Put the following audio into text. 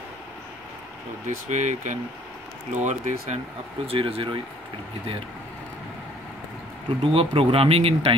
So this way you can lower this and up to 0 0 it will be there. To do a programming in time.